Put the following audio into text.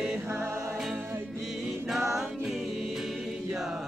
Hai nyih nang iya.